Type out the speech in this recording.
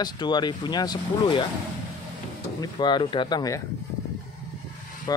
2000 nya 10 ya. Ini baru datang ya.